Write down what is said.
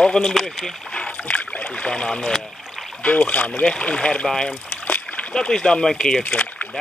Volgende brugje, dat is dan aan de doorgaande weg in Herbaijum. Dat is dan mijn keerpunt.